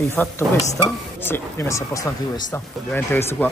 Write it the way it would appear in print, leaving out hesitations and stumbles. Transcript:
Hai fatto questa? Sì, io ho messo a posto anche questa. Ovviamente questo qua.